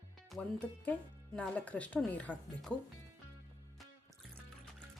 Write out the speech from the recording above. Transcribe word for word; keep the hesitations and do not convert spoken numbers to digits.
ಒಂದಕ್ಕೆ ನಾಲ್ಕರಷ್ಟು ನೀರು ಹಾಕಬೇಕು.